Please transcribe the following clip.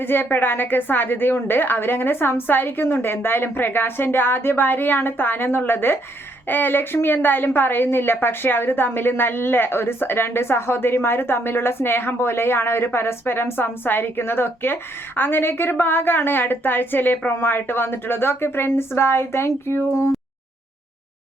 പരിചയപ്പെടാനൊക്കെ സാധ്യതയുണ്ട്. അവരങ്ങനെ സംസാരിക്കുന്നുണ്ട്. എന്തായാലും പ്രകാശന്റെ ആദ്യ ഭാര്യയാണ് താനെന്നുള്ളത് ലക്ഷ്മി എന്തായാലും പറയുന്നില്ല. പക്ഷെ അവർ തമ്മിൽ നല്ല ഒരു രണ്ട് സഹോദരിമാർ തമ്മിലുള്ള സ്നേഹം പോലെയാണ് അവർ പരസ്പരം സംസാരിക്കുന്നതൊക്കെ. അങ്ങനെയൊക്കെ ഒരു ഭാഗമാണ് അടുത്ത ആഴ്ചയിലെ പ്രൊമോ ആയിട്ട് വന്നിട്ടുള്ളത്. Okay friends, bye, thank you.